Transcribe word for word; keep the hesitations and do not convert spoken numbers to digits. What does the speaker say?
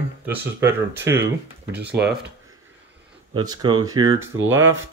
This is bedroom two, we just left. Let's go here to the left.